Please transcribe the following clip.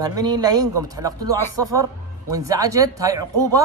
مني لهين قمت حلقت له على الصفر وانزعجت، هاي عقوبه.